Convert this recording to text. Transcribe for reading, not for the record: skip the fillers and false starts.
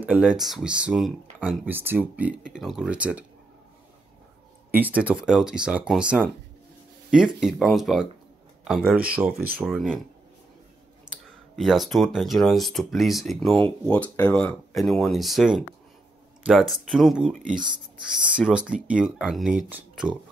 Elect will soon and will still be inaugurated. His state of health is our concern. If he bounces back, I'm very sure of his swearing in. He has told Nigerians to please ignore whatever anyone is saying, that Tinubu is seriously ill and need to.